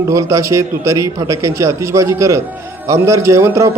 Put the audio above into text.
ढोल ताशे, तुतारी, फटाक्यांची आतिषबाजी करत आमदार जयवंतराव.